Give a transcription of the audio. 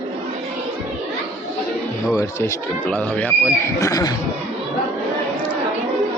वरच्या स्टेपला जाऊया आपण.